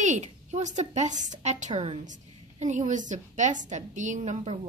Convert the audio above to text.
He was the best at turns, and he was the best at being number one.